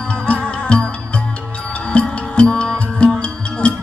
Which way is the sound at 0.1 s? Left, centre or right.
Left.